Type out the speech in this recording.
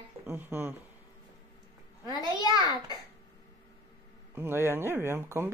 Mhm. Ale jak? No ja nie wiem,